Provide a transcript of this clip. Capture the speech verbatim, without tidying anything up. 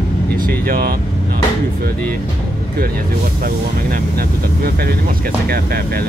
És így a, a külföldi környező országokban meg nem, nem tudtak fölfejlődni, most kezdtek el felfejlődni.